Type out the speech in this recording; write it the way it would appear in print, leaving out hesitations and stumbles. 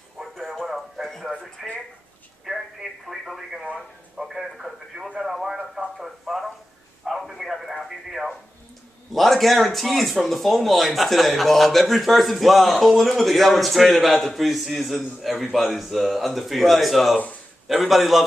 What else? And this team, guaranteed to lead the league in runs, okay? Because if you look at our lineup top to bottom, I don't think we have an easy out. A lot of guarantees from the phone lines today, Bob. Every person seems to be calling in with a You know what's guarantee. great about the preseason? Everybody's undefeated. Right. So everybody loves.